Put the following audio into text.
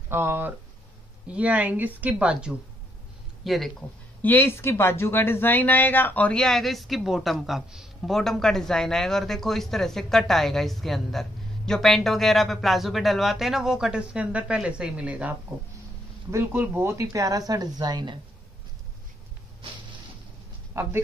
और ये आएंगी इसकी बाजू, ये देखो ये इसकी बाजू का डिजाइन आएगा और ये आएगा इसकी बॉटम का डिजाइन आएगा। और देखो इस तरह से कट आएगा इसके अंदर, जो पैंट वगैरह पे प्लाजो पे डलवाते हैं ना, वो कट इसके अंदर पहले से ही मिलेगा आपको। बिल्कुल बहुत ही प्यारा सा डिजाइन है। अब।